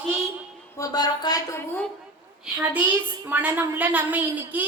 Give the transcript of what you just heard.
வபரகாத்துஹு. ஹதீஸ் மனநம்ல நம்ம இன்னைக்கு